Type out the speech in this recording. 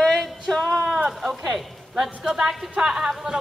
Good job. Okay, let's go back to trot. Have a little